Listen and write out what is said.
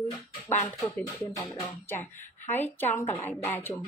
បានធ្វើភ្លាមៗតែម្ដងចា។ ហើយចំកន្លែងដែលជំ